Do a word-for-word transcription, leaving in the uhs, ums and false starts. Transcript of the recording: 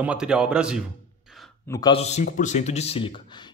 Material abrasivo, no caso cinco por cento de sílica.